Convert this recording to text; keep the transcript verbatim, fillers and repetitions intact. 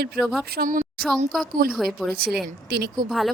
প্রভাব সম্বন্ধে শঙ্কাকুল হয়ে পড়েছিলেন। তিনি খুব ভালো।